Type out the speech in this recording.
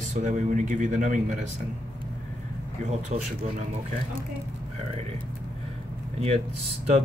So that way when we give you the numbing medicine, your whole toe should go numb, okay? Okay. Alrighty. And you had stubbed.